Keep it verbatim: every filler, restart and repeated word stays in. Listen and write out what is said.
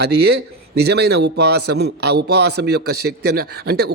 అది ఏ నిజమైన ఉపవాసము. ఆ ఉపవాసం యొక్క శక్తి అని అంటే.